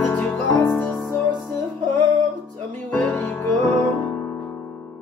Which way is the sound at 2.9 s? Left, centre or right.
Centre.